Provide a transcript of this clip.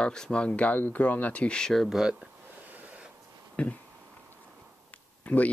Dark Smog and Gaga Girl. I'm not too sure, but